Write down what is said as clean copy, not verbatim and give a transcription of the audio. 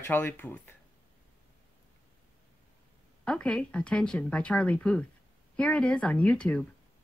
Charlie Puth. Okay, Attention by Charlie Puth. Here it is on YouTube.